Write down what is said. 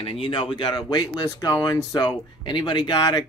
And you know we got a wait list going, so anybody got it,